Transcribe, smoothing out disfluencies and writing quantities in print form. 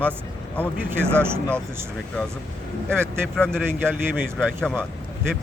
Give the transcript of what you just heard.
Ama bir kez daha şunun altını çizmek lazım. Evet, depremleri engelleyemeyiz belki ama